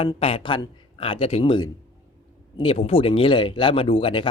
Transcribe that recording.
8,000 อาจจะถึงหมื่น เนี่ยผมพูดอย่างนี้เลยแล้วมาดูกันนะครับ